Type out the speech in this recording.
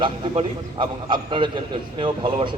রাখতে পারি এবং আপনারা যাতে স্নেহ ভালোবাসা।